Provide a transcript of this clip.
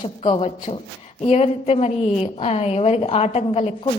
చెప్పుకోవచ్చు. ఎవరైతే మరి ఎవరి ఆటంకాలు ఎక్కువ.